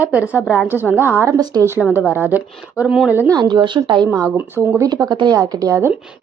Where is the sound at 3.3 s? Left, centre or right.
Right.